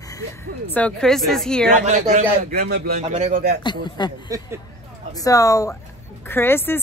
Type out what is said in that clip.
So Chris is here. Grandma Blanca. I'm gonna go get food for him. So Chris is